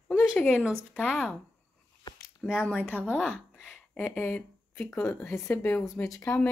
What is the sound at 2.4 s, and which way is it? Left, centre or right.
Speech, centre.